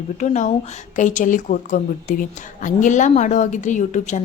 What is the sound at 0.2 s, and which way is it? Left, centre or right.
A woman's voice, left.